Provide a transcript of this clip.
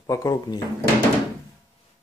Покрупнее.